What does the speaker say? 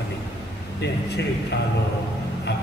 นิทเนี่ยชื่อคาร์โล อา